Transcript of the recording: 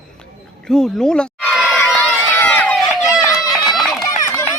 No, no.